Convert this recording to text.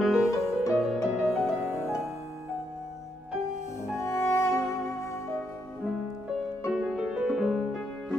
(no speech)